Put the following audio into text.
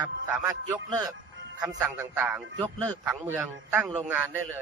สามารถยกเลิกคำสั่งต่างๆ ยกเลิกผังเมืองตั้งโรงงานได้เลย